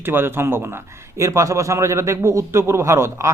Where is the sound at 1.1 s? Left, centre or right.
Right.